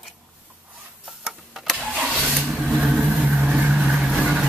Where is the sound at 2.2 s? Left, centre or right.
Centre.